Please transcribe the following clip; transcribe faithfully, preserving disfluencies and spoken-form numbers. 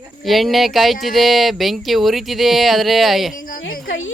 ಎಣ್ಣೆ ಕಾಯ್ತಿದೆ, ಬೆಂಕಿ ಉರಿತಿದೆ, ಆದರೆ. ಕೈ.